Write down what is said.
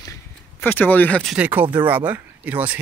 First of all, you have to take off the rubber. It was